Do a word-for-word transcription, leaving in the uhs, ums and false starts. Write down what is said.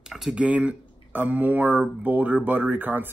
To gain a more bolder, buttery consistency.